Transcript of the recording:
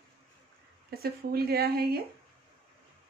कैसे फूल गया है ये।